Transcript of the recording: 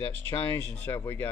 That's changed, and so if we go